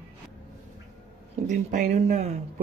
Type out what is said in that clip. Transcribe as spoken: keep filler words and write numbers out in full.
దీనిపైన ఉన్న.